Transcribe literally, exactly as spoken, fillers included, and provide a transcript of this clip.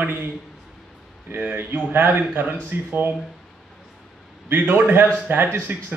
Money uh, you have in currency form. We don't have statistics.